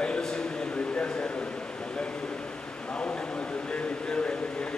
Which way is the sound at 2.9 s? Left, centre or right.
Left.